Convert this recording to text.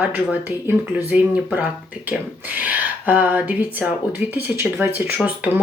Впроваджувати інклюзивні практики. Дивіться, у 2026